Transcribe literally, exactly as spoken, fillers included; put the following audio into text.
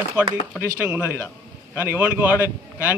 Party పటిష్టంగా ఉన్నది ఇక్కడ. కానీ ఎవరికి వాడే.